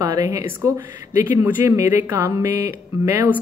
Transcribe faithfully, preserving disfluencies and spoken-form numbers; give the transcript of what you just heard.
पा रहे हैं इसको, लेकिन मुझे मेरे काम में मैं उस।